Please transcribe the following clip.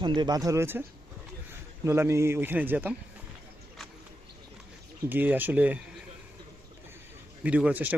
ওখান দিয়ে বাধা রয়েছে, নইলে আমি ওইখানে যেতাম, গিয়ে আসলে ভিডিও করার চেষ্টা।